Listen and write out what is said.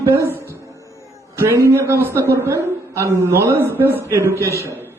Based training এর ব্যবস্থা করবেন আর knowledge based education.